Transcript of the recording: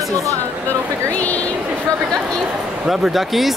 Little figurines, there's rubber duckies. Rubber duckies?